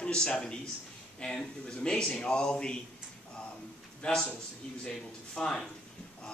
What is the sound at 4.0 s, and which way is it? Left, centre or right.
Speech, centre.